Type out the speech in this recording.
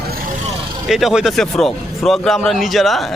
এটা হইতেছে ফ্রকরা আমরা নিজেরা।